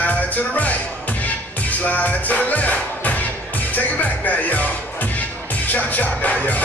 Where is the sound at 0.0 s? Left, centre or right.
Left.